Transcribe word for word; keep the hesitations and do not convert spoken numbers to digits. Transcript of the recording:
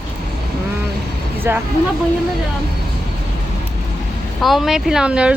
Hmm, güzel. Buna bayılırım. Almayı planlıyoruz.